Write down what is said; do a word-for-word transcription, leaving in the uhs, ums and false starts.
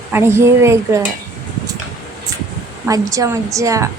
आणि हे वेगळं आहे. मज्जा मज्जा.